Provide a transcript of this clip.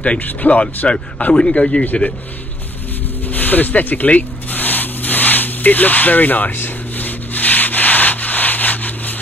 Dangerous plant, so I wouldn't go using it. But aesthetically, it looks very nice.